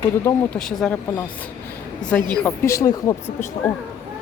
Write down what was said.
Додому, то ще зараз по нас заїхав. Пішли, хлопці, пішли. О.